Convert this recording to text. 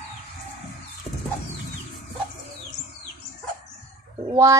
What?